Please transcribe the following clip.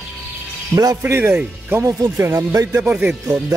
Black Friday, ¿cómo funcionan? 20% de